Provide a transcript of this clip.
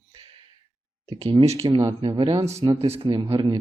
Такий міжкімнатний варіант з натискним гарнітуром.